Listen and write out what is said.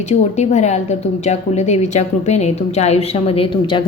ओटी भराल तर तुमच्या कुलदेवीच्या कृपेने तुमच्या आयुष्यामध्ये तुमच्या.